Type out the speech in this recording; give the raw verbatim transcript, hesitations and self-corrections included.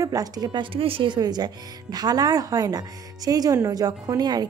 প্লাস্টিকে প্লাস্টিকে শেষ হয়ে যায়, ঢালা আর হয় না। সেই জন্য যখনই আর।